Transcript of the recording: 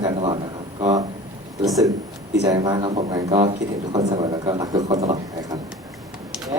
กันตลอดนะครับ ก็ รู้สึกดีใจมากครับผมงั้นก็คิดถึงทุกคนเสมอแล้วก็รักทุกคนตลอดไปครับ